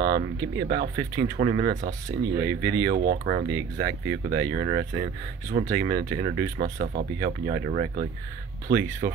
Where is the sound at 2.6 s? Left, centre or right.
Right.